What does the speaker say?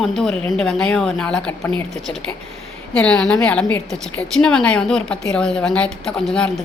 வந்து ஒரு 2 வெங்காயம் ஒரு 4ஆக கட் பண்ணி எடுத்து வச்சுருக்கேன். இதில் நல்லாவே அலம்பி எடுத்து வச்சுருக்கேன். சின்ன வெங்காயம் வந்து ஒரு 10-20 வெங்காயத்துக்கு தான் கொஞ்சம் தான் இருந்தது.